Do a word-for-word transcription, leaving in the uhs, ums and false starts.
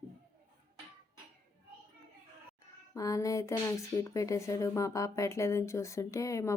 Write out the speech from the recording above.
మా అన్నయ్య అయితే నాకు స్వీట్ పెట్టేశాడు. మా పాప పెట్టలేదని చూస్తుంటే మా.